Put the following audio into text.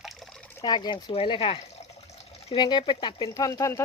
รากอย่างสวยเลยค่ะ พี่เพ็ญก็ไปตัดเป็นท่อนท่อน